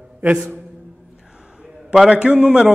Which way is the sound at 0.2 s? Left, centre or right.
Right.